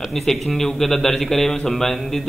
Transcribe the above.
अपनी शैक्षणिक योग्यता दर्ज करें एवं संबंधित।